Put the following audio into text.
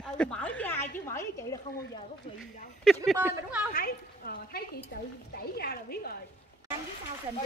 Ừ, mở với ai chứ mở với chị là không bao giờ có chuyện gì đâu. Chị biết bơi mà đúng không? Thấy chị tự đẩy ra là biết rồi. Anh chứ sao sình.